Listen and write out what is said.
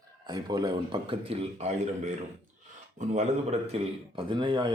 அதே போல் உன் பக்கத்தில் 1000 பேரும் உன் வலதுபுறத்தில் 15,000.